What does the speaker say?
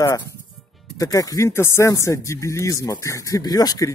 Такая квинтэссенция дебилизма. Ты берешь